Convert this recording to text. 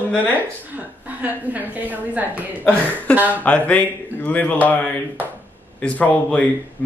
The next? I'm getting all these ideas. I think live alone is probably